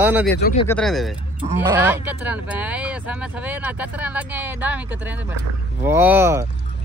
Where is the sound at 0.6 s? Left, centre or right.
Centre.